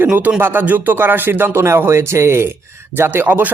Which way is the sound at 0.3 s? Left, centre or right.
Right.